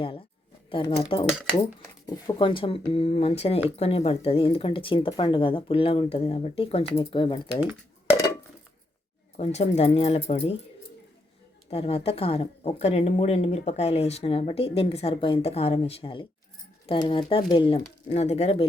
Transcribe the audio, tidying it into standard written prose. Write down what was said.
తర్వాత ఉప్పు. ఉప్పు కొంచెం మంచిగా ఎక్కువనే పడుతుంది, ఎందుకంటే చింతపండు కదా, పుల్లగా ఉంటుంది కాబట్టి కొంచెం ఎక్కువే పడుతుంది. కొంచెం ధనియాల పొడి, తర్వాత కారం. ఒక 2-3 ఎండుమిరపకాయలు వేసిన కాబట్టి దీనికి సరిపోయేంత కారం వేసేయాలి. తర్వాత బెల్లం, నా దగ్గర బెల్లం.